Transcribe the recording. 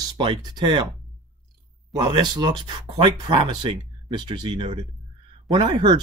spiked tail. "Well, this looks quite promising," Mr. Z noted. "When I heard